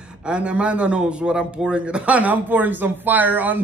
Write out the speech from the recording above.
And Amanda knows what I'm pouring it on. I'm pouring some fire on.